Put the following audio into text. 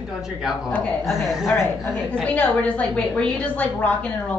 Don't drink alcohol. Okay, all right, okay, because we know, we're just like, wait, were you just like rocking and rolling?